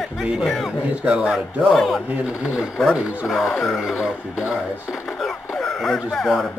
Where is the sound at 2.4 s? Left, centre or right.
Centre.